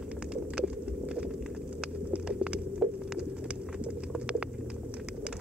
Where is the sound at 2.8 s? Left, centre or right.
Centre.